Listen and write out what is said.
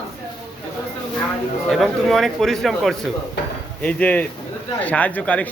এবং তুমি অনেক পরিশ্রম করছো এই যে সাহায্য কালেকশন।